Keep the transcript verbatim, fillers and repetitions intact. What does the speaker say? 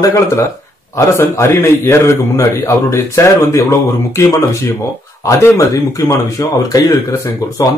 அந்த காலத்துல அரசன் அரியணை ஏறுறதுக்கு முன்னாடி அவருடைய சேர் வந்து எவ்வளவு ஒரு முக்கியமான விஷயமோ அதே மாதிரி முக்கியமான விஷயம் அவர் கையில் இருக்கிற செங்கோல். சோ.